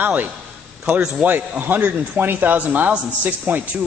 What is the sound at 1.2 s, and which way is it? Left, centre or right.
Speech, centre.